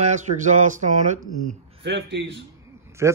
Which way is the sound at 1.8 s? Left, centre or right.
Right.